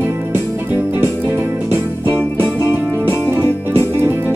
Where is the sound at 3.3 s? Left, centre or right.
Right.